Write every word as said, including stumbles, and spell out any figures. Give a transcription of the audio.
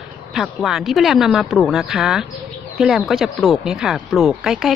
ผักหวานที่พี่แรมนำมาปลูกนะคะ พี่แรมก็จะปลูกเนี่ยค่ะ ปลูกใกล้ๆ